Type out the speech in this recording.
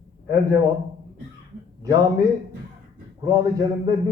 El cevap, cami Kur'an-ı Kerim'de bir